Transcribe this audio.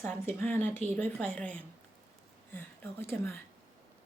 35 นาทีด้วยไฟแรง เราก็จะมา